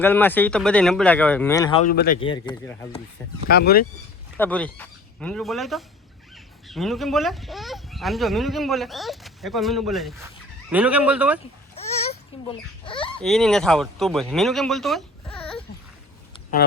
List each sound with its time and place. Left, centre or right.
0.0 s speech: centre; by 2.1 s left
2.2 s speech: centre
3.5 s speech: left
4.4 s speech: centre
11.8 s a sound: centre
13.1 s speech: centre